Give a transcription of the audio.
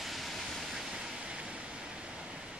(no speech)